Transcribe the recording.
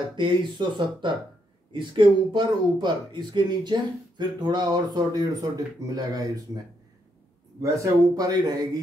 2370, इसके ऊपर ऊपर, इसके नीचे फिर थोड़ा और 100-150 डिप मिलेगा इसमें, वैसे ऊपर ही रहेगी।